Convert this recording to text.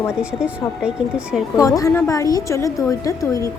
তোমাদের সাথে সবটাই কিন্তু শেয়ার করব। কথা না বাড়িয়ে চলো দইটা তৈরি।